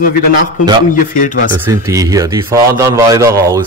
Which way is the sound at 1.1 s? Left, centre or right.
Left.